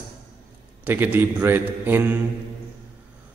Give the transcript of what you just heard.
Take a deep breath in.